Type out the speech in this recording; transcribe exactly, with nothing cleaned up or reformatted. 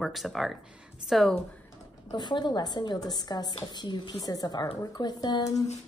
Works of art. So before the lesson, you'll discuss a few pieces of artwork with them.